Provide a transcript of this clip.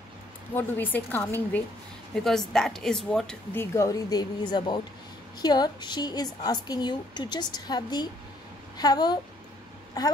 what do we say, calming way, because that is what the Gauri Devi is about. Here she is asking you to just have a